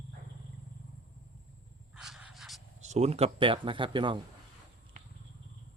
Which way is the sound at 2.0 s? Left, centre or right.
Centre.